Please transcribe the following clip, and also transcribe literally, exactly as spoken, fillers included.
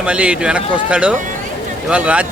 మళ్ళీ ఇటు వెనక్కి వస్తాడు. ఇవాళ రాత్రి.